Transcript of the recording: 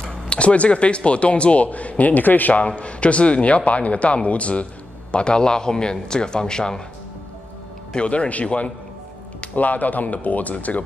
所以这个 face pull 的动作，你可以想，就是你要把你的大拇指把它拉后面这个方向。有的人喜欢拉到他们的脖子这个。